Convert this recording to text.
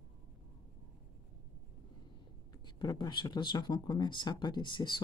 Aqui pra baixo elas já vão começar a aparecer.